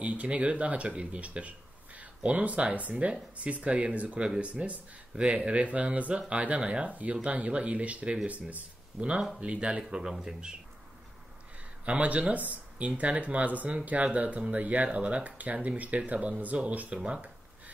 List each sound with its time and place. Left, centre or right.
0.0 s speech: right
11.8 s speech: right